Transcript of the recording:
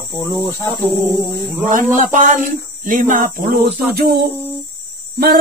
21 bulan 8 57.